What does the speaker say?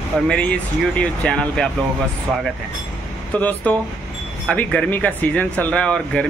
और मेरे इस YouTube channel पे आप लोगों का स्वागत है। तो दोस्तों, अभी गर्मी का सीज़न चल रहा है और गर्मी